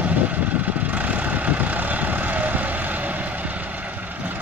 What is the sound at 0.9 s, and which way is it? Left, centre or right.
Vehicle, right.